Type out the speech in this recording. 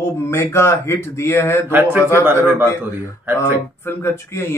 Mega hit दिए हैं, 2000 के बारे में बात हो रही है, फिल्म कर चुकी है।